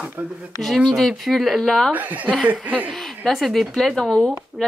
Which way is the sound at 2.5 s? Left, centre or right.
Right.